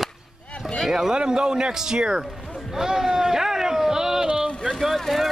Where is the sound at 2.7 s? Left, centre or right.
Centre.